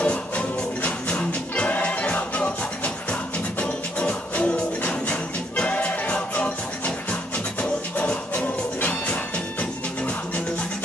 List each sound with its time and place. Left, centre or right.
0.0 s music: left
7.6 s music: left